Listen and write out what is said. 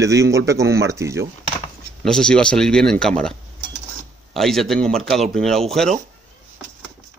Le doy un golpe con un martillo. No sé si va a salir bien en cámara. Ahí ya tengo marcado el primer agujero.